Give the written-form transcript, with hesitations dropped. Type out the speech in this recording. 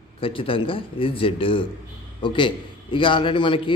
ఖచ్చితంగా ఇది Z. Okay, ఇక ఆల్రెడీ మనకి.